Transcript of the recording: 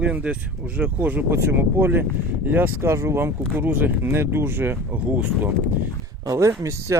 Десь вже ходжу по цьому полі, я скажу вам, кукурузи не дуже густо. Але місця.